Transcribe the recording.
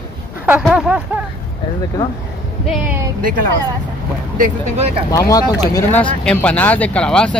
¿Es de qué no? De calabaza. Bueno, de este tengo de calabaza. Vamos a consumir unas empanadas de calabaza.